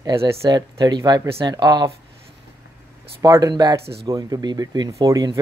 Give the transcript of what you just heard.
As I said, 35% off. Spartan bats is going to be between 40 and